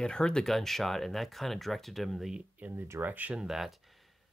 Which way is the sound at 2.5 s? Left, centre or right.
Right.